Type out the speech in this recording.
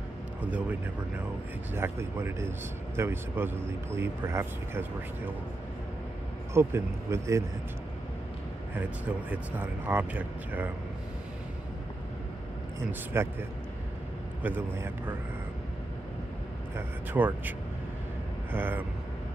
Although we never know exactly what it is that we supposedly believe, perhaps because we're still open within it, and it's not an object inspected with a lamp or a torch.